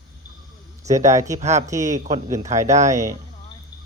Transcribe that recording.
เสียดายที่ภาพที่คนอื่นถ่ายได้